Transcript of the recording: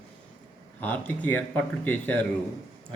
హారతికి ఏర్పాట్లు చేశారు.